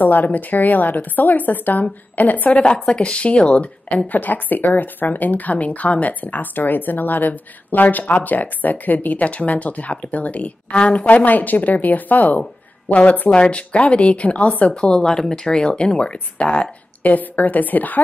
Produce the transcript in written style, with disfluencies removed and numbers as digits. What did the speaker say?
A lot of material out of the solar system, and it sort of acts like a shield and protects the Earth from incoming comets and asteroids and a lot of large objects that could be detrimental to habitability. And why might Jupiter be a foe? Well, its large gravity can also pull a lot of material inwards that if Earth is hit hard